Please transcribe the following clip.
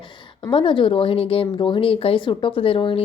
ಮನೋಜು ರೋಹಿಣಿಗೆ, ರೋಹಿಣಿ ಕೈ ಸುಟ್ಟೋಗ್ತದೆ ರೋಹಿಣಿ.